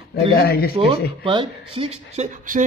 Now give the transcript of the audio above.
Nag-aayos kasi. 4, 5, 6, 7.